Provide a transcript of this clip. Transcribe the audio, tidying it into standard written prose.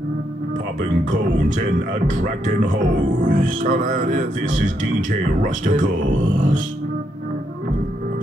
Popping cones and attracting hoes. Call it how it is. This is DJ Rusticles.